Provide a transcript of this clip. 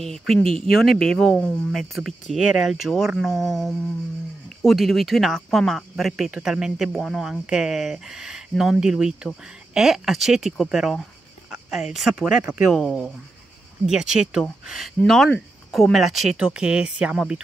Quindi io ne bevo un mezzo bicchiere al giorno o diluito in acqua, ma ripeto, talmente buono anche non diluito. È acetico però, il sapore è proprio di aceto, non come l'aceto che siamo abituati.